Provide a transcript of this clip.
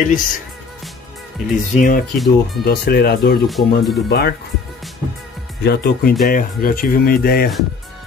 Eles vinham aqui do acelerador do comando do barco. Já tô com ideia, já tive uma ideia.